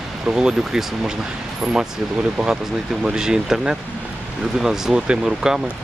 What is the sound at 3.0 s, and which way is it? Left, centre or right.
Speech, centre.